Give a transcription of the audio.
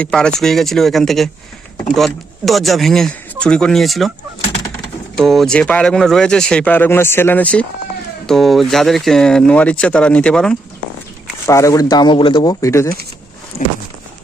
পায়রা চুরি হয়ে গেছিলো, এখান থেকে দরজা ভেঙে চুরি করে নিয়েছিল। তো যে পায়রাগুলো রয়েছে সেই পায়রাগুলো সেল এনেছি। তো যাদের নেওয়ার ইচ্ছা তারা নিতে পারেন। পায়রাগুলির দামও বলে দেবো ভিডিওতে।